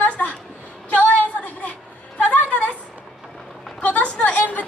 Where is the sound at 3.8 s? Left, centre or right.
Left.